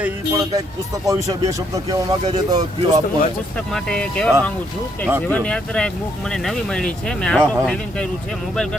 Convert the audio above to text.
એ પણ કંઈક પુસ્તકો વિશે બે શબ્દ કહેવા માંગે છે, તો કયો આપ. હું પુસ્તક માટે કહેવા માંગુ છું કે જીવન યાત્રા એક બુક મને નવી મળી છે. મેં art of living કર્યું છે મોબાઈલ.